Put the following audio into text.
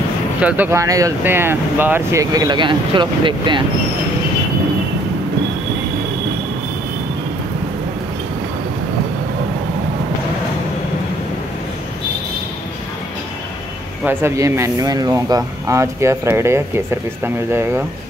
चल तो खाने चलते हैं, बाहर शेक वेक लगे हैं, चलो देखते हैं। भाई साहब ये मेन्यू है इन लोगों का। आज क्या फ्राइडे है, केसर पिस्ता मिल जाएगा।